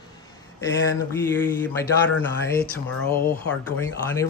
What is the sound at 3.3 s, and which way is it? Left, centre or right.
Speech, centre.